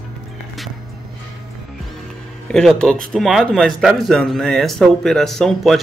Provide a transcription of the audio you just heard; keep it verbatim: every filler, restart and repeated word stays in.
Eu já tô acostumado, mas tá avisando, né? Essa operação pode